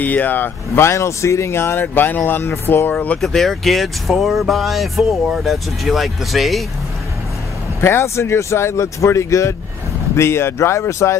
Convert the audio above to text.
The vinyl seating on it, vinyl on the floor. Look at there, kids, 4x4. That's what you like to see. Passenger side looks pretty good. The driver's side.